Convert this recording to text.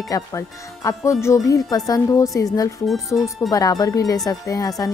एक एप्पल। आपको जो भी पसंद हो, सीजनल फ्रूट्स हो, उसको बराबर भी ले सकते हैं, ऐसा नहीं।